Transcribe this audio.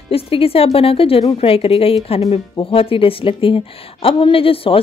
तो इस तरीके से आप बनाकर ज़रूर ट्राई करिएगा, ये खाने में बहुत ही टेस्टी लगती है। अब हमने जो सॉस